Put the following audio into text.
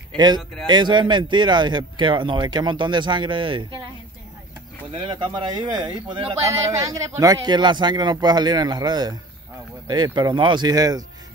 Eso es mentira, dije, que no ve qué montón de sangre hay. Que la gente, ay. Ponerle la cámara ahí, ve, ahí, ponerle la cámara, no puede ver sangre porque no, es que la sangre no puede salir en las redes. Ah, bueno. Sí, pero no, sí se...